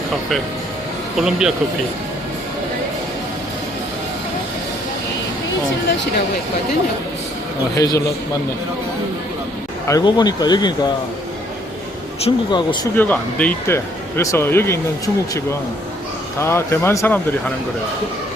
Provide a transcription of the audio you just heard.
카페, 콜롬비아 커피. 헤이즐넛이라고 했거든. 어, 헤이즐넛 맞네. 알고 보니까 여기가 중국하고 수교가 안 돼 있대. 그래서 여기 있는 중국집은 다 대만 사람들이 하는 거래요.